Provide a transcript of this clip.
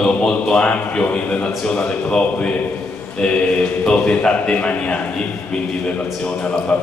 Molto ampio in relazione alle proprie proprietà demaniali, quindi in relazione alla